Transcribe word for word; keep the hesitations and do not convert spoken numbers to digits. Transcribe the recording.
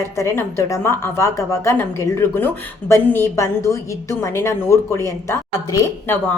ಇರ್ತಾರೆ ನಮ್ಮ ದೊಡ್ಡಮ್ಮ ಅವಾಗವಾಗ ನಮ್ಗೆಲ್ರಿಗೂ, ಬನ್ನಿ, ಬಂದು ಇದ್ದು ಮನೆನ ನೋಡ್ಕೊಳ್ಳಿ ಅಂತ. ಆದರೆ ನಾವು.